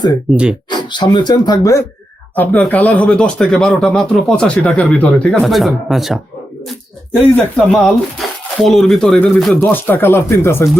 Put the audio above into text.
জি। সামনে চেন থাকবে, আপনার কালার হবে 10 থেকে 12টা, মাত্র 85 টাকার ভিতরে, ঠিক আছে ভাইজান? আচ্ছা। এই যে একটা মাল পলোর ভিতরে, এটার ভিতরে 10টা কালার, 3টা সাইজ।